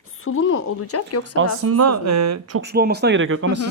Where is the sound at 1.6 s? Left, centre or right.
Right.